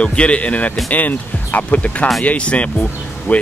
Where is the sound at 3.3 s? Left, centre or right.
Left.